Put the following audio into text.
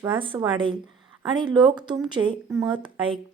विश्वास वाढेल आणि लोक तुमचे मत ऐकतील.